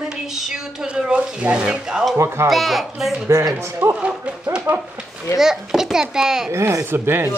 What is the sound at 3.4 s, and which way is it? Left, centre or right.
Speech, right.